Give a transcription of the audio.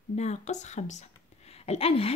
ناقص 5. الآن.